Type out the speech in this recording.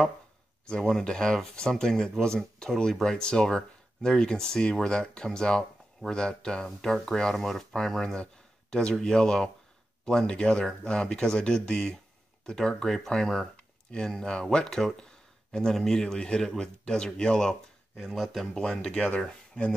Because I wanted to have something that wasn't totally bright silver. And there you can see where that comes out, where that dark gray automotive primer and the desert yellow blend together, because I did the dark gray primer in wet coat and then immediately hit it with desert yellow and let them blend together. And